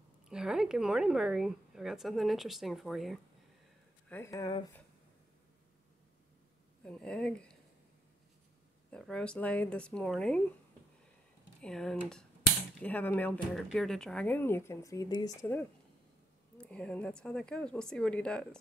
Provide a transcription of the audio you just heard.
All right, good morning, Murray. I've got something interesting for you. I have an egg that Rose laid this morning, and if you have a male bearded dragon, you can feed these to them. And that's how that goes. We'll see what he does.